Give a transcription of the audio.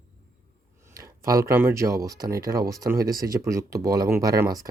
ফালক্রামের যে অবস্থান, এটার অবস্থান হইতেছে যে প্রযুক্ত বল এবং ভারের মাঝখানে।